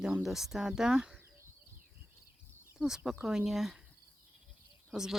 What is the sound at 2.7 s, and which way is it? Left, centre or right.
Speech, centre.